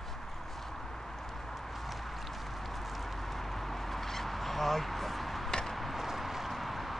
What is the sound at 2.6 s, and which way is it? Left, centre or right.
Fowl, centre.